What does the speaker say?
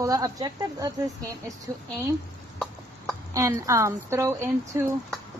So the objective of this game is to aim and throw into